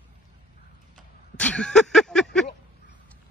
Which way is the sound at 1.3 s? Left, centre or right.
Centre.